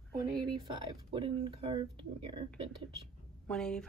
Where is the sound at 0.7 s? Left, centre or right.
Centre.